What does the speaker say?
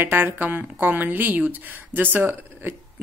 That are commonly used. जसं.